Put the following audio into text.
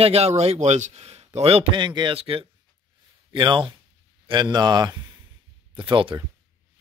I got right was the oil pan gasket, you know, and the filter.